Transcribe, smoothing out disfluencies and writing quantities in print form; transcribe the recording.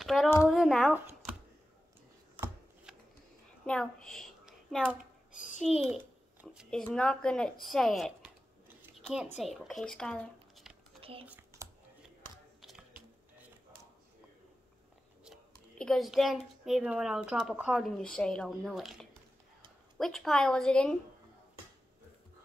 Spread all of them out. Now C is not gonna say it. You can't say it, okay, Skylar? Okay. Because then maybe when I'll drop a card and you say it, I'll know it. Which pile is it in?